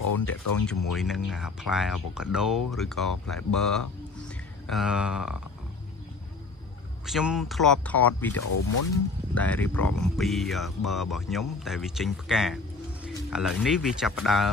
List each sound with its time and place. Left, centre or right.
0.0 s speech: left
0.9 s speech: centre
7.1 s speech: centre
8.5 s speech: left
8.9 s speech: centre